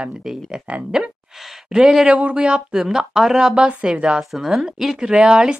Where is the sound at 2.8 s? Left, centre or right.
Centre.